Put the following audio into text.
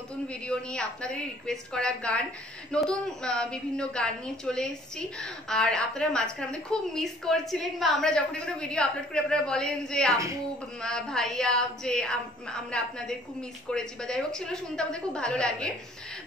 নতুন ভিডিও নিয়ে আপনাদের রিকোয়েস্ট করা গান, নতুন বিভিন্ন গান নিয়ে চলে এসেছি। আর আপনারা মাঝখানে আমাদের খুব মিস করছিলেন, বা আমরা যখনই কোনো ভিডিও আপলোড করি আপনারা বলেন যে আপু ভাইয়া যে আমরা আপনাদের খুব মিস করেছি, বা যাই হোক সেগুলো শুনতে আমাদের খুব ভালো লাগে।